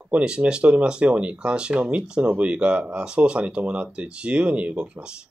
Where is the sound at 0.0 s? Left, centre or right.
Centre.